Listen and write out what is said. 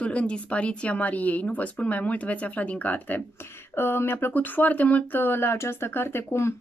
În dispariția Mariei. Nu vă spun mai mult, veți afla din carte. Mi-a plăcut foarte mult la această carte cum